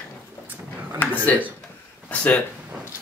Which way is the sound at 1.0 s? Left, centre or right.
Left.